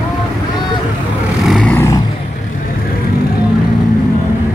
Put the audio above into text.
(no speech)